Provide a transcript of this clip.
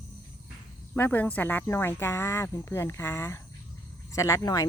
มาเบิงสลัดหน่อยจ้าเพื่อนๆค่ะ สลัดหน่อย